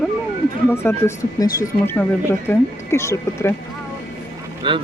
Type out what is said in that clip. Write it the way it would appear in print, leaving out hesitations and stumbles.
Ну, базар доступний, щось можна вибрати. Такий ширпотреб.